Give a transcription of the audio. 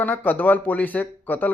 કદવાલ પોલીસે કતલ.